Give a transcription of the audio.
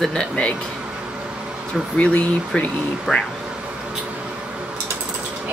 The nutmeg. It's a really pretty brown.